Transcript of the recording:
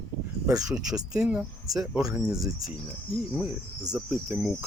Перша частина — це організаційна. І ми запитуємо.